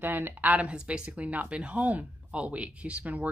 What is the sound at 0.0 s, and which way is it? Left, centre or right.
Speech, right.